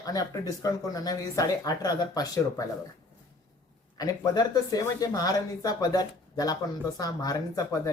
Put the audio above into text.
आणि after discount करून यांना हे 18,500 रुपयाला बघा. आणि पदर तर सेमच आहे, महाराणीचा पदर, ज्याला आपण म्हणतो असा महाराणीचा पदर.